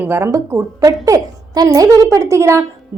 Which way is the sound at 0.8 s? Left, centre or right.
Right.